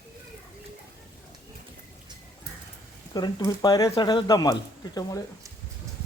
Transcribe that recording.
कारण तुम्ही पायऱ्या चढायला दमाल, त्याच्यामुळे.